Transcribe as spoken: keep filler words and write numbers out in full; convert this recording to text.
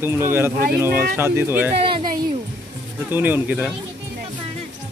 तुम लोग यार थोड़े दिनों बाद शादी तो है। नहीं हूँ। तो तू नहीं उनकी तरह।